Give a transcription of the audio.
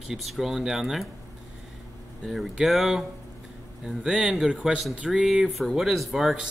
Keep scrolling down there. There we go. And then go to question 3 for what does VARC